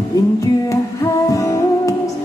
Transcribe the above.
In your house.